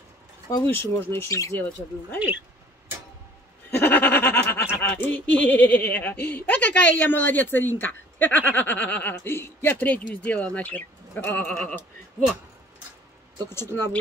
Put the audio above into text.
Повыше можно еще сделать одну, да ведь? А какая я молодец, Аринка! Я третью сделала нахер. Вот. Только что-то надо было.